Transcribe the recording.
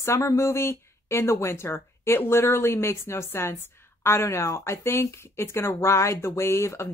Summer movie in the winter. It literally makes no sense. I don't know. I think it's going to ride the wave of